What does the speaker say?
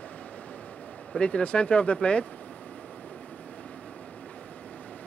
Put it in the center of the plate.